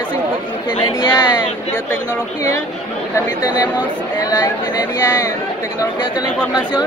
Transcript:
Es ingeniería en biotecnología, también tenemos la ingeniería en tecnologías de la información.